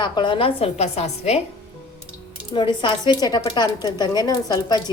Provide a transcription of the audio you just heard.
ಹಾಕೊಳ್ಳೋಣ ಸ್ವಲ್ಪ ಸಾಸಿವೆ. ನೋಡಿ, ಸಾಸಿವೆ ಚಟಪಟ ಅಂತಿದ್ದಂಗೆ ಒಂದು ಸ್ವಲ್ಪ.